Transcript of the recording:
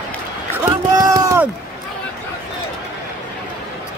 Come on!